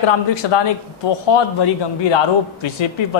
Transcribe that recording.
रामवृक्ष सदा ने एक बहुत बड़ी गंभीर आरोप बीजेपी पर।